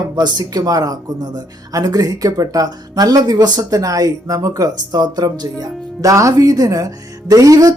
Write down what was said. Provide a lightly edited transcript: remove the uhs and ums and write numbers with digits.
വസിക്കുമാറാക്കുന്നത്. അനുഗ്രഹിക്കപ്പെട്ട നല്ല ദിവസത്തിനായി നമുക്ക് സ്തോത്രം ചെയ്യാം. ദാവീദിന് ദൈവ